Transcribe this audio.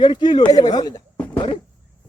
এর কি লোক? এই যে ভাই বলে। আরে।